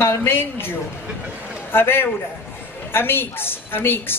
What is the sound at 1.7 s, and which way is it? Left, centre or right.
A man's voice, left.